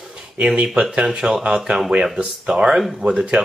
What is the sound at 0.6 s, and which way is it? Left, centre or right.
Speech, right.